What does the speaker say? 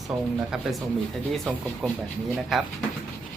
ทรงนะครับ เป็นทรงหมีเท็ดดี้ทรงกลมๆแบบนี้นะครับ